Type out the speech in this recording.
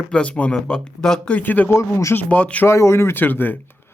Deplasmanı. Bak dakika 2'de gol bulmuşuz. Batshuayi oyunu bitirdi.